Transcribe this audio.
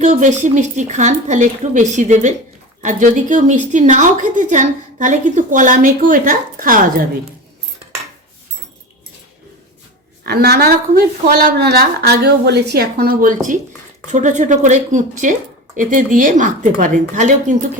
কেউ বেশি মিষ্টি খান তাহলে একটু বেশি দেবেন, আর যদি কেউ মিষ্টি নাও খেতে চান তাহলে কিন্তু কলা মেখেও এটা খাওয়া যাবে। আর নানা রকমের ফল আপনারা আগেও বলেছি এখনও বলছি, ছোট ছোট করে কুচছে এতে দিয়ে মাখতে পারেন, তাহলেও কিন্তু।